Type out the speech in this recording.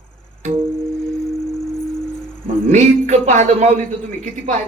मग मी इतकं पाहिलं माऊली, तर तुम्ही किती पाहिलं?